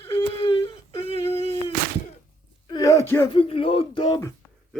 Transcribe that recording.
Jak ja wyglądam?